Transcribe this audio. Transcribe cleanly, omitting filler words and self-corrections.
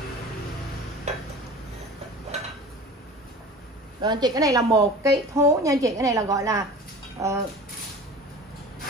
Rồi anh chị, cái này là một cái thố nha anh chị, cái này là gọi là.